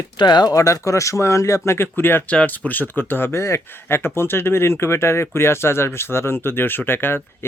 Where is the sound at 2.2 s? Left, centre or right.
Left.